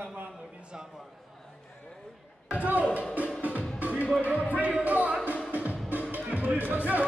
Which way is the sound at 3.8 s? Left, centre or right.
Right.